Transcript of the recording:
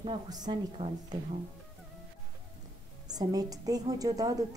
अपना गुस्सा निकालते हो। समेटते हो जो दाद।